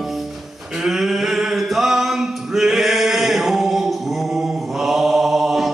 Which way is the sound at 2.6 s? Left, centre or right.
Centre.